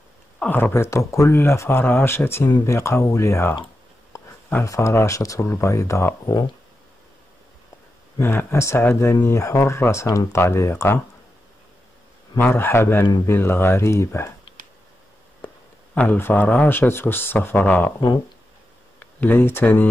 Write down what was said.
أربط كل فراشة بقولها. الفراشة البيضاء: ما أسعدني حرة طليقة، مرحبا بالغريبة. الفراشة الصفراء: ليتني.